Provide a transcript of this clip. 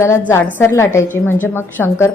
जाडसर लाटायची, म्हणजे मग शंकर.